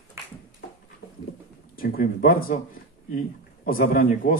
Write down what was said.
Dziękujemy bardzo i o zabranie głosu.